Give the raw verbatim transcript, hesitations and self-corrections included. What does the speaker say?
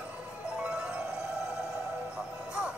(no speech)